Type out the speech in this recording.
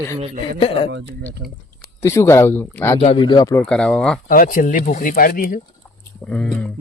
તું શું કરાવું છું? આ જો આ વિડીયો અપલોડ કરાવવા, હા. હવે છેલ્લી ભૂખરી પાડી દીધી.